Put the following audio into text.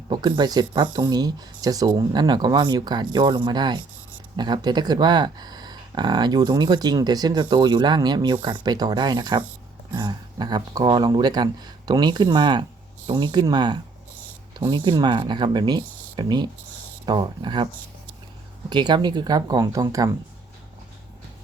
พอขึ้นไปเสร็จปั๊บตรงนี้จะสูง นั่นหมายความว่ามีโอกาสย่อลงมาได้ นะครับ แต่ถ้าเกิดว่า อยู่ตรงนี้ก็จริง แต่เส้น Sto อยู่ล่างนี้มีโอกาสไปต่อได้นะครับ นะครับ ก็ลองดูด้วยกัน ตรงนี้ขึ้นมา ตรงนี้ขึ้นมา ตรงนี้ขึ้นมานะครับ แบบนี้ แบบนี้ ต่อนะครับ โอเคครับ นี่คือกราฟของทองคำ